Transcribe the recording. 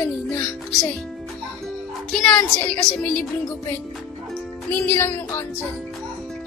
Kanina. Kasi, kinancel kasi may libreng gupit. Mini lang yung cancel.